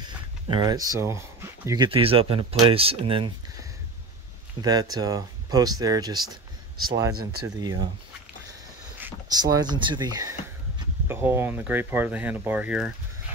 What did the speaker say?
All right, so you get these up into place, and then that post there just slides into the hole on the gray part of the handlebar here.